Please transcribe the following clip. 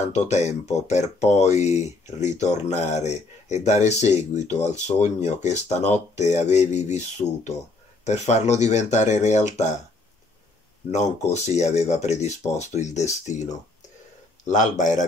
Tanto tempo per poi ritornare e dare seguito al sogno che stanotte avevi vissuto, per farlo diventare realtà. Non così aveva predisposto il destino. L'alba era.